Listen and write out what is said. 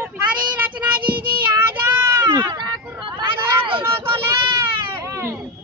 अरे रचना जी जी आजा, अरे तो ले।